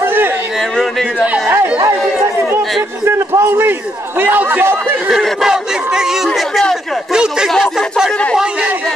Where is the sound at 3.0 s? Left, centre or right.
Right.